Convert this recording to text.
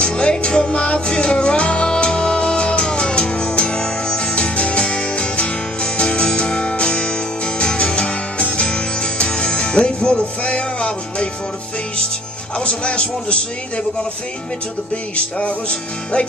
Late for my funeral. Late for the fair, I was late for the feast. I was the last one to see they were gonna feed me to the beast. I was late.